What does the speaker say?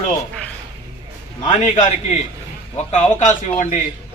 నాని గారికి ఒక్క అవకాశం ఇవ్వండి.